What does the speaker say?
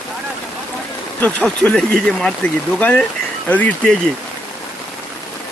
তো সব চলে গিয়েছে মাঠ থেকে, দোকানে ওদিকে স্টেজে।